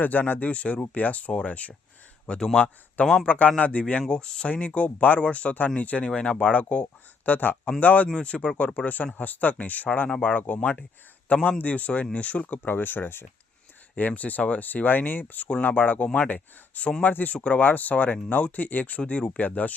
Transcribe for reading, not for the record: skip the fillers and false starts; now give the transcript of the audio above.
રજાના દિવસે રૂપિયા 100 રહેશે. વધુમાં તમામ પ્રકારના દિવ્યાંગો, સૈનિકો, 12 વર્ષ તથા નીચેની વયના બાળકો તથા અમદાવાદ મ્યુનિસિપલ કોર્પોરેશન હસ્તકની શાળાના બાળકો માટે તમામ દિવસોએ નિઃશુલ્ક પ્રવેશ રહેશે. એએમસી સિવાયની સ્કૂલના બાળકો માટે સોમવારથી શુક્રવાર સવારે 9થી 1 સુધી રૂપિયા 10.